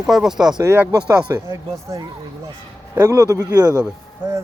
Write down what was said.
কয় বস্তা আছে? এই এক বস্তা আছে? এক বস্তা এগুলো আছে। এগুলো তো বিক্রি হয়ে যাবে। হয়ে।